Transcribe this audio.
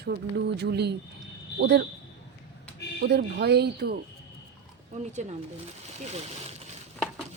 ছটলু, ঝুলি, ওদের ওদের ভয়েই তো ও নিচে নামবে না, কী করবে?